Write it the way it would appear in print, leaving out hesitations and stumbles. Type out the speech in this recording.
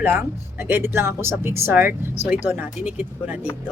Lang, nag-edit lang ako sa PicsArt. So ito na, dinikit ko na dito.